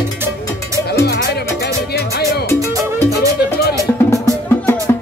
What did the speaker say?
Saludos a Jairo, me cae muy bien, Jairo. Saludos de Flori.